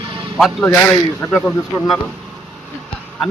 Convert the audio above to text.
పార్టీలో జాయిన్ అయ్యి సభ్యత్వం తీసుకుంటున్నారు.